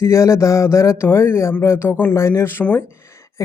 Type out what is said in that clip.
সিরিয়ালে দাঁড়াতে হয়। আমরা তখন লাইনের সময়।